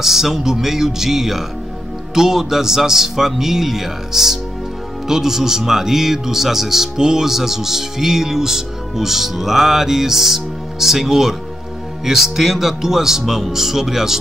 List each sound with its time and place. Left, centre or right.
0.0 s a man's voice: centre